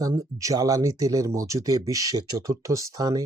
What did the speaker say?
জ্বালানি তেলের মজুতে বিশ্বের চতুর্থ স্থানে।